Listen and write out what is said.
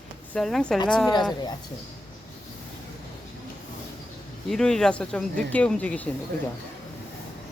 쌀랑쌀랑. 아침이라서 그래요, 아침. 일요일이라서 좀 늦게 움직이시네, 그죠?